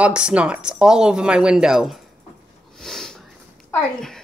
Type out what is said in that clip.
Dog snots all over my window. Artie.